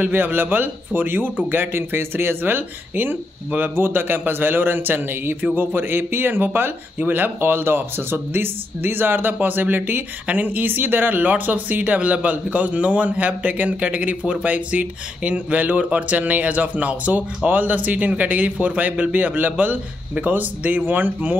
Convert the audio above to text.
Will be available for you to get in phase 3 as well in both the campus, Vellore and Chennai. If you go for AP and Bhopal, you will have all the options. So these are the possibility. And in EC there are lots of seat available because no one have taken category 4-5 seat in Vellore or Chennai as of now. So all the seat in category 4-5 will be available because they want more.